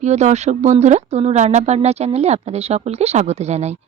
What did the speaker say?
প্রিয় দর্শক বন্ধুরা, তনু রান্নাবান্না চ্যানেলে আপনাদের সকলকে স্বাগত জানাই।